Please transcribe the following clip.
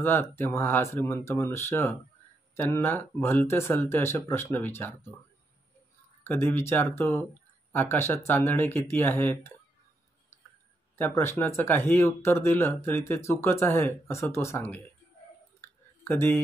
तेव्हा हा श्रीमंत मनुष्य त्यांना भलते सलते असे प्रश्न विचारतो. कधी विचारतो, आकाशात चांदणे किती आहेत? त्या प्रश्नाचं काहीही उत्तर दिलं तरी ते चूकच आहे असं तो सांगेल. कधी.